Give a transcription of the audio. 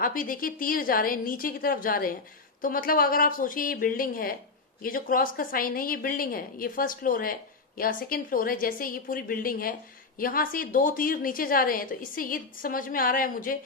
आप ये देखिए तीर जा रहे हैं, नीचे की तरफ जा रहे हैं। तो मतलब अगर आप सोचिए ये बिल्डिंग है, ये जो क्रॉस का साइन है ये बिल्डिंग है, ये फर्स्ट फ्लोर है या सेकंड फ्लोर है, जैसे ये पूरी बिल्डिंग है, यहाँ से दो तीर नीचे जा रहे हैं। तो इससे ये समझ में आ रहा है मुझे।